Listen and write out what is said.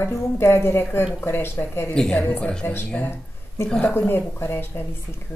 Vagyunk, de a gyerek Bukarestbe került Igen, Bukarestbe, igen. Mit mondtak, hogy miért Bukarestbe viszik?